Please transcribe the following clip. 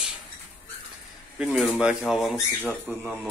Bilmiyorum, belki havanın sıcaklığından da.